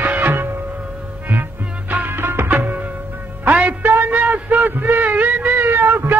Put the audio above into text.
ای تنه سوسرې ویني یو.